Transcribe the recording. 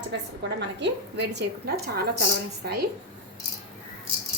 పచ్చపెసలు కూడా మనకి వేడి చేయకుండా చాలా చలవనిస్తాయి.